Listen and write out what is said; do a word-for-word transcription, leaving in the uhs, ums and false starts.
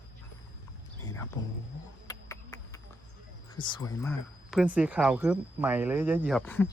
นี่นะครับโอ้โห คือสวยมาก พื้นสีขาวคือใหม่เลยอย่าเหยียบ